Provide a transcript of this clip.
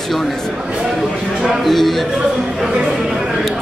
Y